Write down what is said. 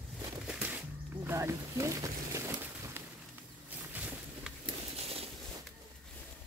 Um galho aqui.